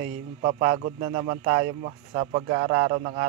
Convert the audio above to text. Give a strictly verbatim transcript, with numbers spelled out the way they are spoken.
Papagod na naman tayo sa pag-aararo ng